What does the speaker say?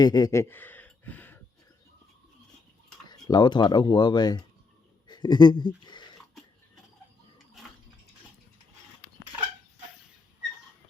เหลาถอดเอาหัวไป